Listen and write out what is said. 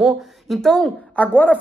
Então, agora